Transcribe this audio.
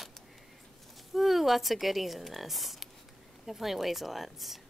Ooh, lots of goodies in this. Definitely weighs a lot.